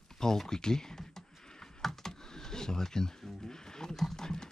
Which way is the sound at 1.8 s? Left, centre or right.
Centre.